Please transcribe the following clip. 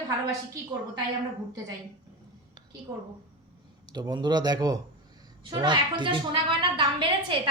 ভালোবাসি, কি করব, তাই আমরা ঘুরতে যাই, কি করব। তো বন্ধুরা দেখো, শোনো, এখন যা সোনা গয়নার দাম বেড়েছে।